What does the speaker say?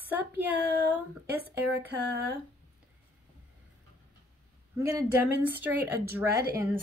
Sup, yo? It's Aarika. I'm gonna demonstrate a dread in